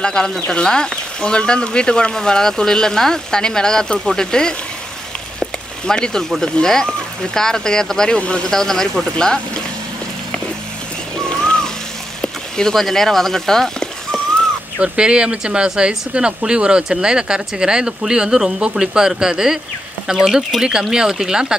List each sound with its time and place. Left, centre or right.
0.0 s speech: centre
5.9 s speech: centre
8.5 s speech: centre
11.2 s a sound: centre
14.8 s speech: centre